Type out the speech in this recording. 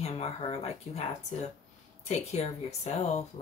Him or her. Like, you have to take care of yourself.